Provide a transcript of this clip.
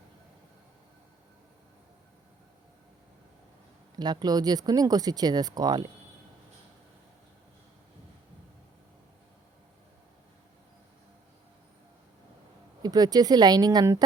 ఇలా క్లోజ్ చేసుకుని ఇంకో స్టిచ్ చేసేసుకోవాలి. ఇప్పుడు వచ్చేసి లైనింగ్ అంతా